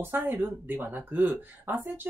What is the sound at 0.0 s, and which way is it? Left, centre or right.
Speech, right.